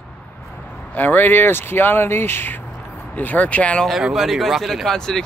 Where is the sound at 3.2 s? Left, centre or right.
Left.